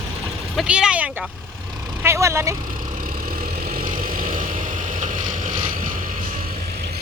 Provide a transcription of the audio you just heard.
เมื่อกี้ได้ยังจ๊ะ ให้อ้วนแล้วนี่